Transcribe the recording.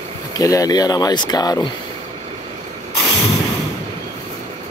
Aquele ali era mais caro.